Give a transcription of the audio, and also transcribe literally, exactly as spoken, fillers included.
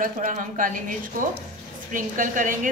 थोड़ा हम काली मिर्च को स्प्रिंकल करेंगे।